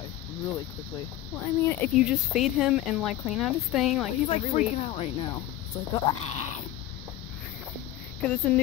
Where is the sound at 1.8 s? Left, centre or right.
Centre.